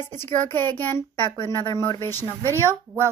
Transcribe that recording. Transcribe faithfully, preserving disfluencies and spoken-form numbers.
It's your girl Kay again, back with another motivational video. Welcome.